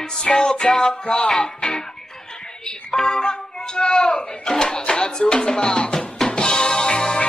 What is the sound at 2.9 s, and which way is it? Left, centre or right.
Speech, left.